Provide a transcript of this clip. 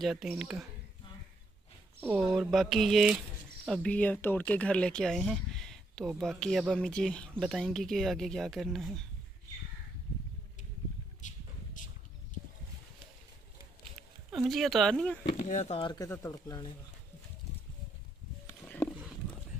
जाते हैं इनका। और बाकी ये अभी ये तोड़ के घर लेके आए हैं, तो बाकी अब अम्मी जी बताएंगी कि आगे क्या करना है। अम्मी जी ये उतारनी है? ये उतार के तो तड़क लेने।